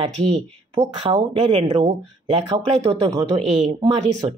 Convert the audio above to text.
ที่พวกเขาได้เรียนรู้และเข้าใกล้ตัวตนของตัวเองมากที่สุด